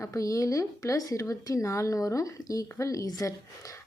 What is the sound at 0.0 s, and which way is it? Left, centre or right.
A woman's voice, left.